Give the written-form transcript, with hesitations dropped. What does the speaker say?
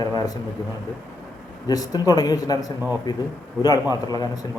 വേറെ സിനിമയ്ക്ക് പറഞ്ഞിട്ട് ജസ്റ്റ് ഒന്ന് തുടങ്ങി വെച്ചിട്ടുണ്ടായിരുന്ന സിനിമ ഓഫ് ചെയ്ത് ഒരാൾ മാത്രമുള്ള കാരണം സിനിമ.